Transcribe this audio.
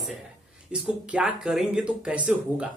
है, इसको क्या करेंगे तो कैसे होगा।